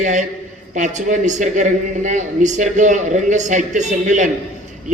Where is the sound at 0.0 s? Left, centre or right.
Right.